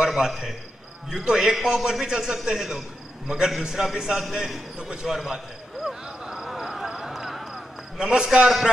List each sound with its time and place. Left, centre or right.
0.0 s a man's voice: centre
5.9 s a sound: centre
8.0 s a man's voice: centre